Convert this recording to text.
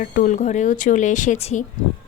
Toll ঘরেও চলে এসেছি।